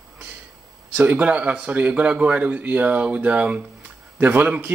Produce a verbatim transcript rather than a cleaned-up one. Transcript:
So you're gonna uh, sorry, you're gonna go ahead with, uh, with um, the volume key.